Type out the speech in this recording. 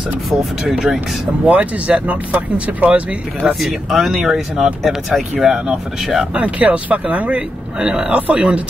And 4 for 2 drinks. And why does that not fucking surprise me? Because that's the only reason I'd ever take you out and offer to shout. I don't care, I was fucking hungry. Anyway, I thought you wanted to